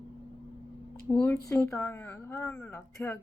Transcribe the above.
우울증이다 하면 사람을 나태하게.